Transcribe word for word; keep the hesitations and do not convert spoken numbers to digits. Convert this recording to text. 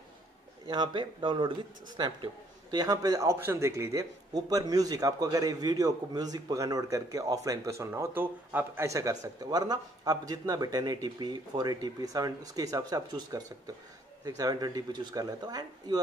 यहाँ पे download with Snaptube. तो यहाँ पे ऑप्शन देख लीजिए, ऊपर म्यूजिक, आपको अगर ये वीडियो को म्यूजिक पर कन्वर्ट करके ऑफलाइन पे सुनना हो तो आप ऐसा कर सकते हो, वरना आप जितना भी ten eighty P, four eighty P, seven, उसके हिसाब से आप चूज कर सकते हो। Six seven twenty P choose कर लेते हो एंड you.